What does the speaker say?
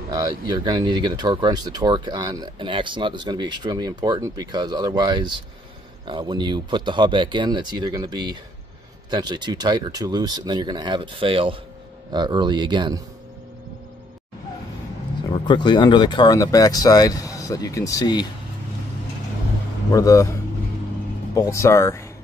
You're going to need to get a torque wrench. The torque on an axle nut is going to be extremely important, because otherwise when you put the hub back in, it's either going to be potentially too tight or too loose, and then you're going to have it fail early again. So we're quickly under the car on the back side so that you can see where the bolts are.